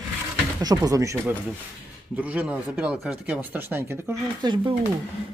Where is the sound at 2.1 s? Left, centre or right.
Right.